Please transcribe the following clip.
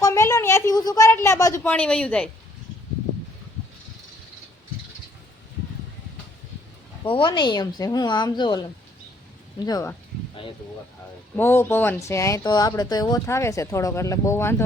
મેલો ને ત્યાંથી ઊંચું કરે એટલે આ બાજુ પાણી વયું જાય. પવન એમ છે. હું આમ જો જોવા બહુ પવન છે અહીં તો. આપણે તો એવો થાવે છે થોડોક, એટલે બહુ વાંધો.